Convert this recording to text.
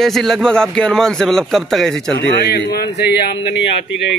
ऐसी लगभग आपके अनुमान से मतलब कब तक ऐसी चलती रहेगी? अनुमान से ये आमदनी आती रहेगी।